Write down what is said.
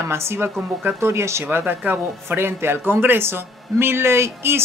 Masiva convocatoria llevada a cabo frente al Congreso, Milei hizo